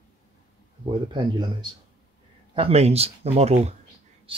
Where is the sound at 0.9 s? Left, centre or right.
Centre.